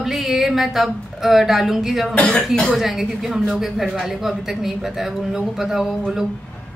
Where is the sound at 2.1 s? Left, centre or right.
Centre.